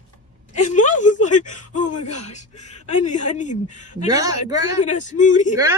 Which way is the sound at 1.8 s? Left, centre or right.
Left.